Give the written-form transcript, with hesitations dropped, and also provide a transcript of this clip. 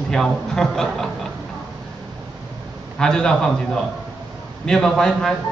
挑，他就这样放轻松。你有没有发现他？